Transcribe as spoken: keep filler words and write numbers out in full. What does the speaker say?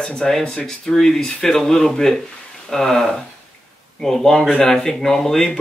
Since I am six three, these fit a little bit uh, well, longer than I think normally.